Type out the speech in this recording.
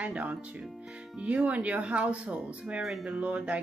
Unto you and your households, wherein the Lord thy